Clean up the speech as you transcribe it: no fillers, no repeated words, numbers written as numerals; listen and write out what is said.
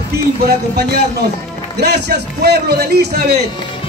Por acompañarnos. Gracias, pueblo de Elizabeth.